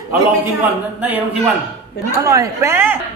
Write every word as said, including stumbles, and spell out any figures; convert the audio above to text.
เอาลองชิมก่อนน้าเอลองชิมก่อน อร่อยแป๊ะ